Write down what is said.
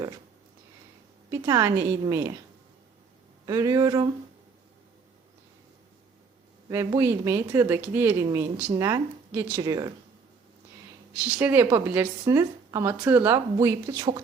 Bir tane ilmeği örüyorum ve bu ilmeği tığdaki diğer ilmeğin içinden geçiriyorum. Şişle de yapabilirsiniz ama tığla bu iple çok